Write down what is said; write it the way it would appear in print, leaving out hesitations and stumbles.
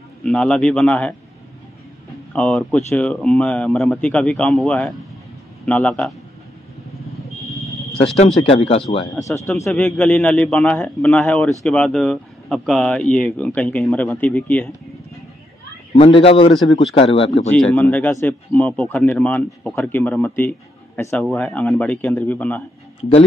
नाला भी बना है और कुछ मरम्मती का भी काम हुआ है नाला का। सिस्टम से क्या विकास हुआ है? सिस्टम से भी गली नाली बना है और इसके बाद आपका ये कहीं कहीं मरम्मती भी की है। मनरेगा वगैरह से भी कुछ कार्य हुआ आपके पंचायत में? मनरेगा से पोखर निर्माण, पोखर की मरम्मती ऐसा हुआ है। आंगनबाड़ी केंद्र भी बना है। गली।